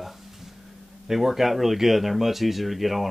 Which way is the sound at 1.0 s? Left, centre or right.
Centre.